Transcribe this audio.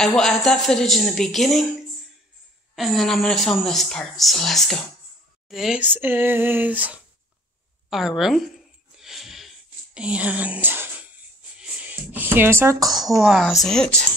I will add that footage in the beginning, and then I'm going to film this part. So let's go. This is our room, and here's our closet.